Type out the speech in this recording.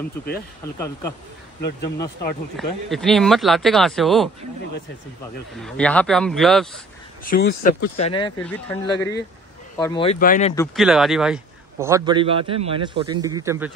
जम चुके हैं, हल्का हल्का ब्लड जमना स्टार्ट हो चुका है। इतनी हिम्मत लाते कहाँ से हो? अरे बस ऐसे ही पागल करना। यहाँ पे हम ग्लव्स, शूज़ सब कुछ पहने हैं, फिर भी ठंड लग रही है। और मोहित भाई ने डुबकी लगा दी भाई, बहुत बड़ी बात है। -14 degree temperature.